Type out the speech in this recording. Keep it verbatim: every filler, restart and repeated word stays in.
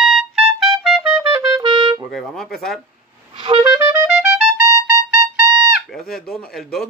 Ok, vamos a empezar. Ese es el do, el do.